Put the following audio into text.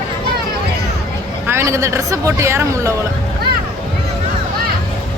அவனுக்கு இந்த ட்ரெஸ்ஸை போட்டு ஏற முடியல போல.